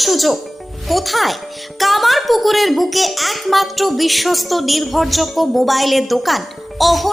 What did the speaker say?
সুযোগ কোথায়? কামারপুকুরের বুকে একমাত্র বিশ্বস্ত নির্ভরযোগ্য মোবাইলের দোকান।